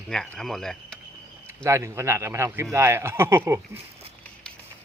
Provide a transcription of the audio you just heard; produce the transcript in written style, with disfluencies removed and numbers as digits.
เนี่ยทั้งหมดเลย ได้ถึงขนาดเอามาทำคลิปได้อะ